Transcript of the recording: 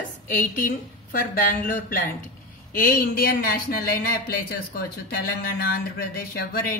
18 for Bengaluru plant. A Indian national అయినా apply చేసుకోవచ్చు. తెలంగాణ, ఆంధ్రప్రదేశ్ ఎవరైనా.